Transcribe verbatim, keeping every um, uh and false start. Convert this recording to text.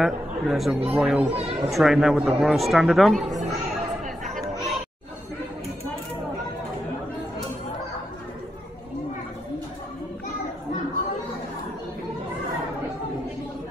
There's a royal train there with the royal standard on.